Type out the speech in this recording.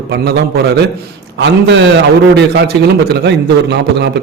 பண்ண தான் போகிறாரு. அந்த அவருடைய காட்சிகளும் பார்த்தீங்கன்னாக்கா இந்த ஒரு 40-45.